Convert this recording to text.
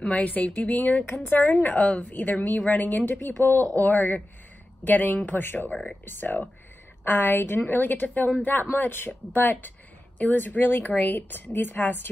My safety being a concern of either me running into people or getting pushed over. So I didn't really get to film that much, but it was really great. These past 2